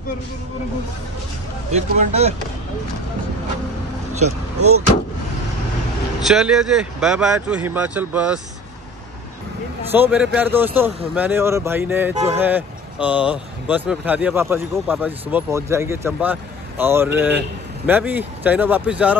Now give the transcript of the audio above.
एक मिनट, चल ओके। चलिए जी, bye bye to Himachal bus. मेरे प्यारे दोस्तों, मैंने और भाई ने जो है बस में बिठा दिया पापा जी को। पापा जी सुबह पहुंच जाएंगे चंबा और मैं भी चाइना वापस जा रहा हूँ।